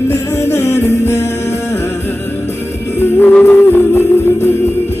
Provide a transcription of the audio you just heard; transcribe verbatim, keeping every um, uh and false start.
นานานานา